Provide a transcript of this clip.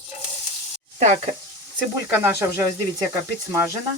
Так, цибулька наша вже, ось дивіться, яка підсмажена.